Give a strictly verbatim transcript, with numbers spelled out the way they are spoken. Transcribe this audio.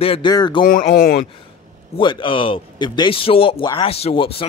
They're, they're going on what, uh, if they show up, well, I show up. Some.